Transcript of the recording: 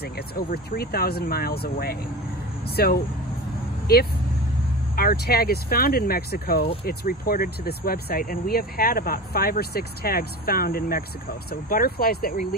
It's over 3,000 miles away. So if our tag is found in Mexico, it's reported to this website, and we have had about 5 or 6 tags found in Mexico. So butterflies that